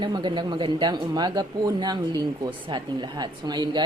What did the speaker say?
Magandang magandang umaga po ng linggo sa ating lahat. So ngayon guys,